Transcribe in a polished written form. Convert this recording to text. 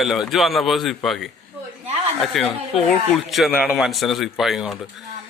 അല്ലോ, ഇജ്ജ് വന്നപ്പോ സ്വിപ്പാക്കി. ഇപ്പോൾ ഓൾ കുളിച്ചെന്നാണ് മനസ്സിനെ സ്വിപ്പാക്കി കൊണ്ട്.